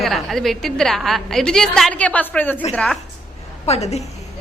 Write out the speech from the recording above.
అది పెట్టిద్దిరా, ఇటు చేసి దానికే ఫస్ట్ ప్రైజ్ వచ్చిందిరా. పడ్డది.